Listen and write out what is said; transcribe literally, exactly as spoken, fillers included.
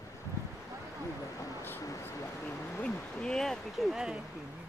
You were on Tuesday, I've been in winter. Yeah, it'd be good.